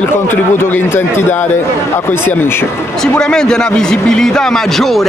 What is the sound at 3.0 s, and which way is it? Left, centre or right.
A man's voice, centre.